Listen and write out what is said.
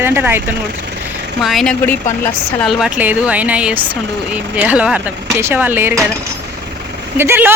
లేదంటే రాయితో కొడుతుండు. మా ఆయనకు కూడా ఈ పనులు అస్సలు అలవాట్లేదు, అయినా చేస్తుండు. ఏం చేయాలో అర్థం చేసేవాళ్ళు లేరు కదా. ఇంకా జర.